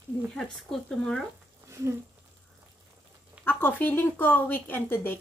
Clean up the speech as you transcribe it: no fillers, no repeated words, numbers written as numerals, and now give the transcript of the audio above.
Do you have school tomorrow? Ako, feeling ko weekend today.